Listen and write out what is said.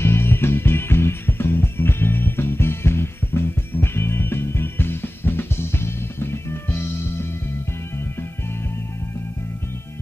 (no speech)